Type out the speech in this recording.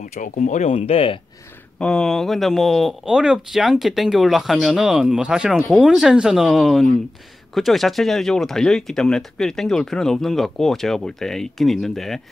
조금 어려운데, 근데 뭐 어렵지 않게 땡겨 올라 하면은 뭐 사실은 고온 센서는 그쪽에 자체적으로 달려 있기 때문에 특별히 땡겨 올 필요는 없는 것 같고, 제가 볼 때 있긴 있는데.